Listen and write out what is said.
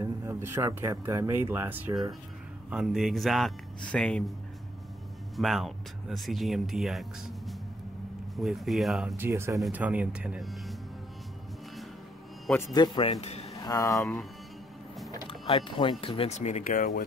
Of the SharpCap that I made last year on the exact same mount, the CGM DX, with the GSO Newtonian 10-inch. What's different, High Point convinced me to go with